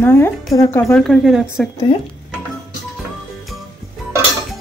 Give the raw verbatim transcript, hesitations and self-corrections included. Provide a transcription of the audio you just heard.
है, थोड़ा कवर करके रख सकते हैं।